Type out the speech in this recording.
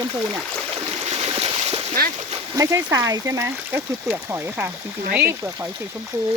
ชมพูเนี่ย ไม่ใช่ทรายใช่ไหมก็คือเปลือกหอยค่ะ จริงๆแล้วเป็นเปลือกหอยสีชมพู